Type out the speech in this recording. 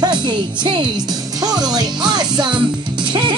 Chuck E. Cheese, totally awesome.